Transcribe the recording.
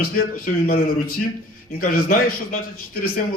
Браслет, ось він в мене на руці. Він каже: знаєш, що значить чотири символи?